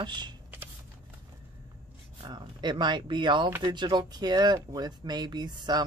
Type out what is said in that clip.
It might be all digital kit with maybe some